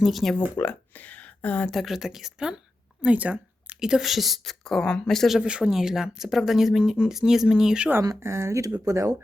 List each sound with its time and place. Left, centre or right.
0.0 s a woman's voice: centre
0.5 s speech: left
1.7 s speech: centre
3.0 s a sound: right
3.8 s a woman's voice: centre
5.4 s speech: centre
8.2 s speech: right